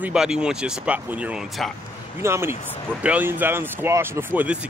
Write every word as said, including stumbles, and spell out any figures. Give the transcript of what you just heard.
Everybody wants your spot when you're on top. You know how many rebellions I done squashed before this?